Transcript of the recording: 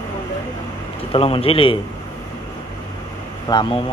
Chỉ tao là mình chỉ li làm mô.